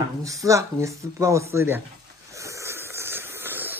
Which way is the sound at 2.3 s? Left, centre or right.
Centre.